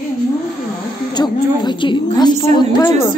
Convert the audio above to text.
Жок, байке, вас болуп атпайбы?